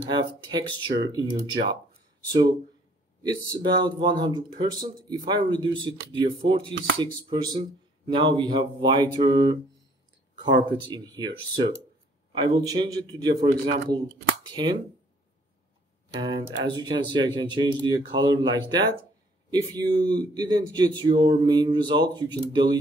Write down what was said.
Have texture in your job. So it's about 100%. If I reduce it to the 46%, now we have whiter carpet in here. So I will change it to the, for example, 10. And as you can see, I can change the color like that. If you didn't get your main result, you can delete.